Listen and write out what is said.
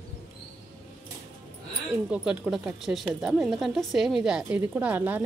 ఇంకొకటి కూడా కట్ చేసేద్దాం, ఎందుకంటే సేమ్ ఇది కూడా అలానే.